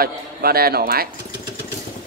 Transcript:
Và đề nổ máy.